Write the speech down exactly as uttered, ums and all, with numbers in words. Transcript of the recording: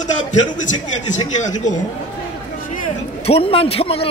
다 벼룩이 새끼같이 생겨가지고 돈만 처먹을.